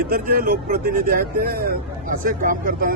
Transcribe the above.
इतर जे लोकप्रतिनिधी आहेत ते असे काम करताना.